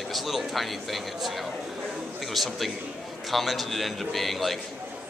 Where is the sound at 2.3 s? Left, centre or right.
Centre.